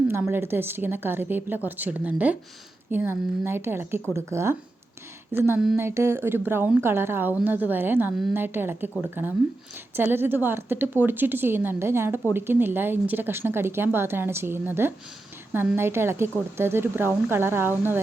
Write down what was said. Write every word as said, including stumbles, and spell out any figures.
നമ്മളെടുത്ത് വെച്ചിരിക്കുന്ന കറിവേപ്പില കുറച്ചിടുന്നുണ്ട്. ഇനി നന്നായിട്ട് ഇളക്കി കൊടുക്കുക. ഇത് നന്നായിട്ട് ഒരു ബ്രൗൺ കളർ ആവുന്നത് വരെ നന്നായിട്ട് ഇളക്കി കൊടുക്കണം. ചിലരിത് വറുത്തിട്ട് പൊടിച്ചിട്ട് ചെയ്യുന്നുണ്ട്. ഞാനിവിടെ പൊടിക്കുന്നില്ല, ഇഞ്ചിയുടെ കഷ്ണം കടിക്കാൻ പാകത്തിനാണ് ചെയ്യുന്നത്. നന്നായിട്ട് ഇളക്കി കൊടുത്തത് ഒരു ബ്രൗൺ കളർ ആവുന്ന.